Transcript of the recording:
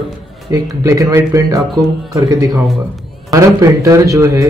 एक black and white print आपको करके दिखाऊंगा। हमारा प्रिंटर जो है